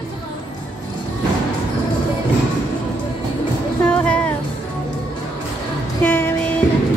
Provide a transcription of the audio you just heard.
No how.